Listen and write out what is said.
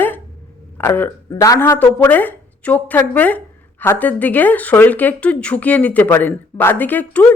আর ডান হাত ওপরে, চোখ থাকবে হাতের দিকে, শরীরকে একটু ঝুঁকিয়ে নিতে পারেন, বাঁদিকে একটু।